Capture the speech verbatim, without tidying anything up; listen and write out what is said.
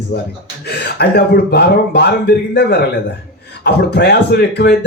Sorry. అంటే అప్పుడు భారం భారం పెరిగిందా పెరగలేదా? అప్పుడు ప్రయాసం ఎక్కువైందా?